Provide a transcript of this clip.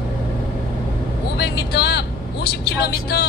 500m 앞 50km.